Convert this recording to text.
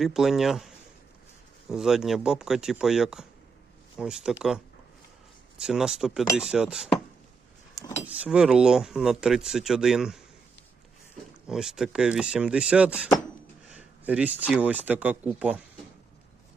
Кріплення. Задня бабка, типа як ось така. Ціна 150. Сверло на 31. Ось таке 80. Різці ось така купа.